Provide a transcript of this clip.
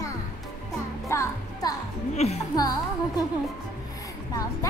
Tak. Now.